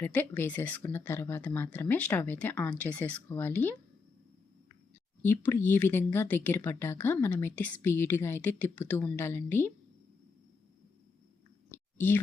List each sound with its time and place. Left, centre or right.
0.0 s speech: centre
5.2 s speech: centre
11.7 s chewing: centre